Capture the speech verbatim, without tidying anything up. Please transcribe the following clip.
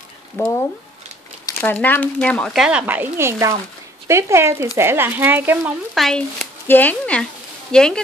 bốn và năm nha, mỗi cái là bảy ngàn đồng. Tiếp theo thì sẽ là hai cái móng tay dán nè, dán cái.